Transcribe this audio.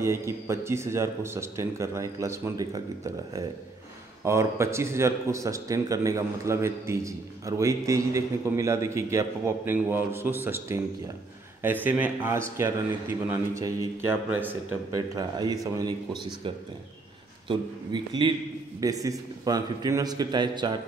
है कि 25,000 को सस्टेन कर रहा है, एक लक्ष्मण रेखा की तरह है। और 25,000 को सस्टेन करने का मतलब है तेज़ी, और वही तेज़ी देखने को मिला। देखिए gap up opening हुआ और उसको सस्टेन किया। ऐसे में आज क्या रणनीति बनानी चाहिए, क्या प्राइस सेटअप बैठ रहा है, आइए समझने की कोशिश करते हैं। तो वीकली बेसिस पर 15 मिनट्स के टाइप चार्ट।